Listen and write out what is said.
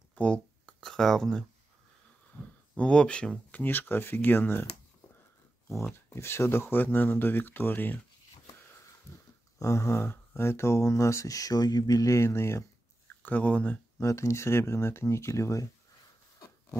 Полкравны. Ну, в общем, книжка офигенная. Вот. И все доходит, наверное, до Виктории. Ага. А это у нас еще юбилейные короны. Но это не серебряные, это никелевые.